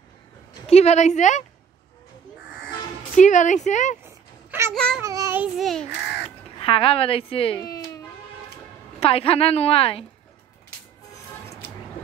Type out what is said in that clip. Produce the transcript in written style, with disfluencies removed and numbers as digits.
কি বেড়াইছে? কি বেড়াইছে? হাগা বেড়াইছে। হাগা বেড়াইছে, পায়খানা নয়।